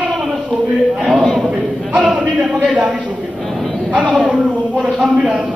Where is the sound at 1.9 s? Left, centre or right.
Right.